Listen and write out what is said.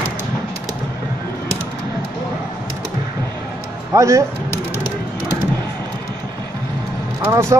Hadi. Anası.